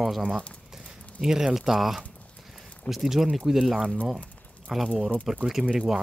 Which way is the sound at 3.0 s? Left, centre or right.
Centre.